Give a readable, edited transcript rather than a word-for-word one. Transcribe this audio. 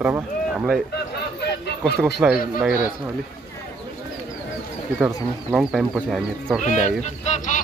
हामीलाई कस्तो कस्तो लागिरहेछ अहिले केटाहरूसँग लङ टाइम पछि हामी चर्खिँदै आयो।